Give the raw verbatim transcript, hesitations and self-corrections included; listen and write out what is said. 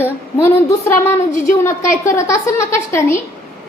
म्हणून दुसरा माणूस जी जीवनात काय करत असेल ना कष्टाने.